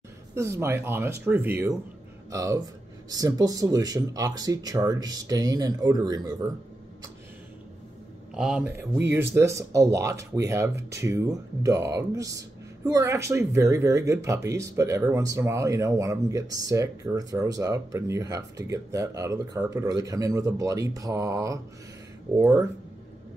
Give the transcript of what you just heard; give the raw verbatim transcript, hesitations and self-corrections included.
This is my honest review of Simple Solution OxyCharge Stain and Odor Remover. Um, we use this a lot. We have two dogs who are actually very, very good puppies, but every once in a while, you know, one of them gets sick or throws up and you have to get that out of the carpet, or they come in with a bloody paw, or